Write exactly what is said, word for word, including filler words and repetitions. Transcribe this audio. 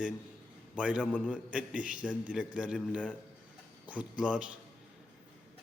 Bayramını en içten dileklerimle kutlar.